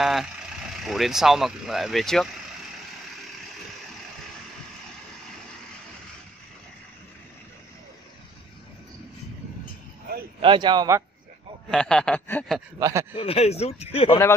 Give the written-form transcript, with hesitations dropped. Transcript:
Cụ đến sau mà cũng lại về trước. Đây, chào bác. Hôm nay rút. Hôm nay bác.